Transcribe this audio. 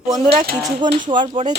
বন্ধুরা কিছুক্ষণ শোয়ার পরে।